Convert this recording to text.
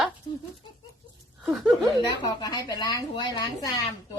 แล้วเขาก็ให้ไปล้างถ้วยล้างชามตัว